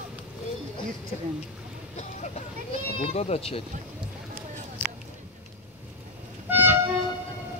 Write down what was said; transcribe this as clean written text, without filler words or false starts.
Bir tren. Burada da çek.